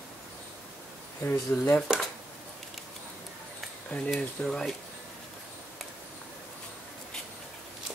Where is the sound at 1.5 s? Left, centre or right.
Centre.